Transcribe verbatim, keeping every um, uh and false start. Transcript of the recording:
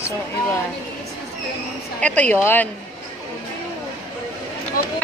So, iba. Ito yon.